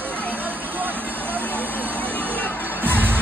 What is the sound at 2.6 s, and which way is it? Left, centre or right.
Music, right.